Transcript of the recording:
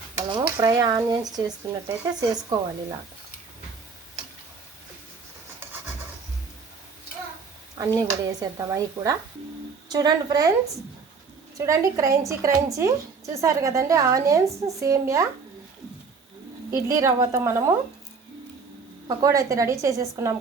మనము fry onions చేసుకున్నట్టయితే చేసుకోవాలి. ఇలాగ అన్నీ కూడా వేసేద్దాం. అవి కూడా చూడండి ఫ్రెండ్స్, చూడండి క్రంచీ క్రంచీ చూసారు కదండి. ఆనియన్స్, సేమియా, ఇడ్లీ రవ్వతో మనము పకోడా అయితే రెడీ చేసేసుకున్నాం.